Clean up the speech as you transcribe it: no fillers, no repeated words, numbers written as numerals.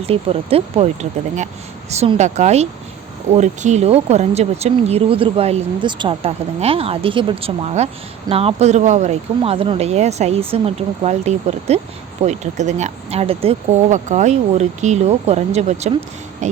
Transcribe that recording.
பொறுத்து போயிட்டுருக்குதுங்க. சுண்டைக்காய் ஒரு கிலோ குறைஞ்சபட்சம் 20 ரூபாயிலிருந்து ஸ்டார்ட் ஆகுதுங்க. அதிகபட்சமாக 40 ரூபா வரைக்கும் அதனுடைய சைஸு மற்றும் குவாலிட்டியை பொறுத்து போயிட்டுருக்குதுங்க. அடுத்து கோவக்காய் ஒரு கிலோ குறைஞ்சபட்சம்.